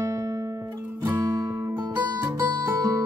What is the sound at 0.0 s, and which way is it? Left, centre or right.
Music, right.